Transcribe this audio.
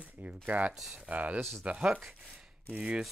You've got, this is the hook you use.